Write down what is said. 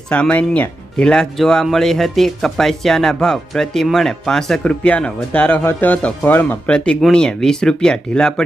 સામાન્ય ઢીલાસ જોવા મળી હતી. કપાસિયાના ભાવ પ્રતિ મણે 65 રૂપિયાનો વધારો હતો, તો ખોળમાં પ્રતિ ગુણીએ 20 રૂપિયા ઢીલા.